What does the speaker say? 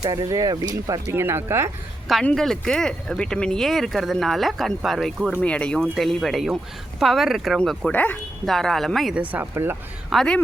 தருது அப்படின்னு பார்த்தீங்கன்னாக்கா, கண்களுக்கு விட்டமின் ஏ இருக்கிறதுனால கண் பார்வை கூர்மையடையும், தெளிவடையும். பவர் இருக்கிறவங்க கூட தாராளமாக இதை சாப்பிட்லாம். அதே.